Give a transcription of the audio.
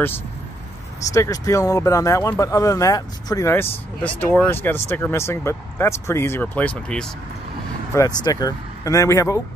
Sticker's peeling a little bit on that one, but other than that, it's pretty nice. This door's got a sticker missing, but that's a pretty easy replacement piece for that sticker. And then we have, oh,